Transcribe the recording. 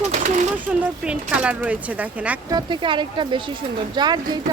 খুব সুন্দর সুন্দর প্রিন্ট কালার রয়েছে দেখেন, একটা থেকে আরেকটা বেশি সুন্দর, যার যেটা।